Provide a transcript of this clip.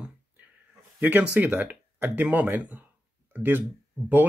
You can see that at the moment this board